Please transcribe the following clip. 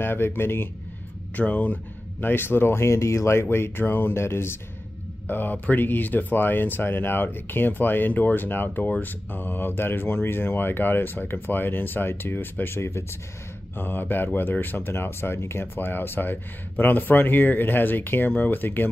Mavic Mini drone. Nice little handy lightweight drone that is pretty easy to fly inside and out. It can fly indoors and outdoors. That is one reason why I got it, so I can fly it inside too, especially if it's bad weather or something outside and you can't fly outside. But on the front here, it has a camera with a gimbal.